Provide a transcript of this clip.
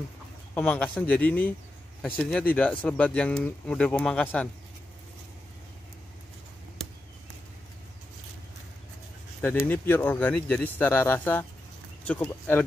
Pemangkasan, jadi ini hasilnya tidak selebat yang model pemangkasan. Dan ini pure organik, jadi secara rasa cukup elegan.